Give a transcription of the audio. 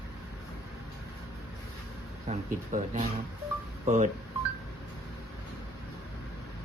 สั่งปิดเปิดได้ครับ เปิด